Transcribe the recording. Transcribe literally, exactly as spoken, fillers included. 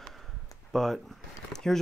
But here's